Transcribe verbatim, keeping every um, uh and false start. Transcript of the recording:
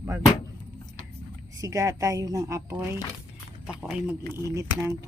Mag siga tayo ng apoy. At ako ay mag-iinit ng